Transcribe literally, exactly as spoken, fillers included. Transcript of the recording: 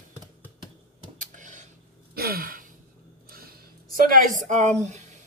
So guys, um.